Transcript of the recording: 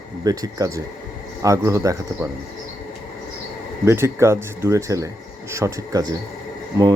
বেঠিক কাজে আগ্রহ দেখাতে পারেন। বেঠিক কাজ দূরে ঠেলে সঠিক কাজে।